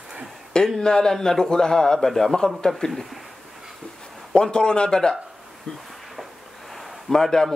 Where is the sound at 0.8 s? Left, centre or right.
Centre.